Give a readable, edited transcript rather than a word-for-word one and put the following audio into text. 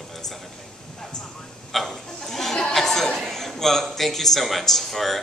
Is that okay? That was online. Oh, excellent. Well, thank you so much for